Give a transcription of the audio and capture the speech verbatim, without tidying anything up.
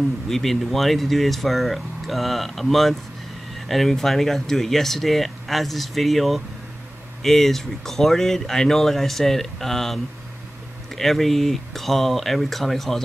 We've been wanting to do this for uh, a month, and then we finally got to do it yesterday. As this video is recorded, I know, like I said, um, every call, every comic haul is